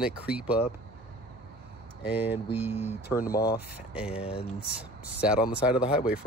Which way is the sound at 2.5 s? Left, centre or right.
Centre.